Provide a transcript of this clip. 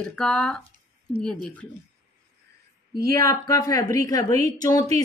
का ये देख लो, ये आपका फैब्रिक है भाई 34।